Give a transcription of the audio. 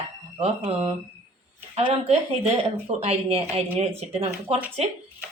അപ്പോൾ നമുക്ക് ഇത് അരിഞ്ഞ് വെച്ചിട്ട് നമുക്ക് കുറച്ച്